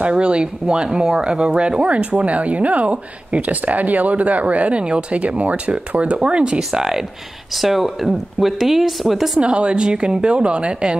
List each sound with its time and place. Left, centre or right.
0.0 s speech: right; by 9.4 s centre
9.4 s speech: right